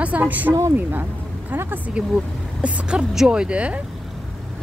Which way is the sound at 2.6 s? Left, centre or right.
Centre.